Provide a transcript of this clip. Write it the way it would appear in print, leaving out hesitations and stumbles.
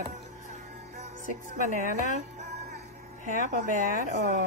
Six banana, half a bag or.